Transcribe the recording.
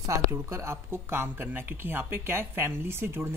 साथ जुड़कर आपको काम करना है, क्योंकि यहाँ पे क्या है, फैमिली से जुड़ने।